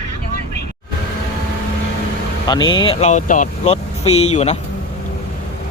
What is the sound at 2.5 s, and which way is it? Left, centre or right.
Speech, centre.